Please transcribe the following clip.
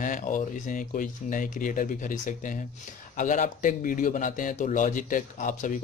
हैं और इसे कोई नए क्रिएटर भी खरीद सकते हैं। अगर आप टेक वीडियो बनाते हैं तो लॉजिटेक आप सभी को।